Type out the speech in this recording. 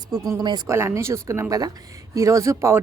పసుపు కుంకుమ వేసుకోవాలి అన్నీ చూసుకున్నాం కదా. ఈరోజు.